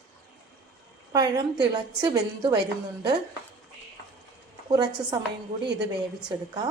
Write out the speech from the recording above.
പഴം തിളച്ച് വെന്ത് വരുന്നുണ്ട്. കുറച്ച് സമയം കൂടി ഇത് വേവിച്ചെടുക്കാം.